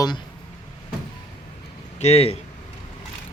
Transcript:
Oke.